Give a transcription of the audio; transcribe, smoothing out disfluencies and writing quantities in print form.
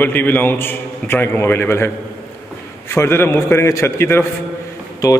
TV lounge, drawing room available है। Further हम move करेंगे छत की तरफ, तो।